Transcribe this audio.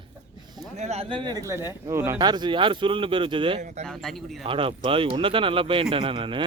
ஓ, நான் யார் சுருள்னு பேர் வச்சது? தண்ணி குடிக்கிறேன். ஆடா பாவி, உன்னை தான் நல்லா பையன்ட்டேனா நான்.